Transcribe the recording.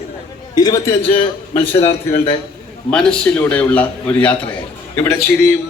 25 മത്സരാർത്ഥികളുടെ മനസ്സിലൂടെയുള്ള ഒരു യാത്രയായിരുന്നു. ഇവിടെ ചിരിയും.